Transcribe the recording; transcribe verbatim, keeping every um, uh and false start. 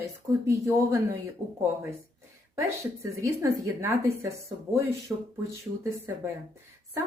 Скопійованої у когось. Перше, це, звісно, з'єднатися з собою, щоб почути себе. Саме